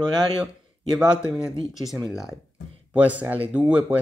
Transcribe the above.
L'orario, io e Walter venerdì ci siamo in live. Può essere alle 2, può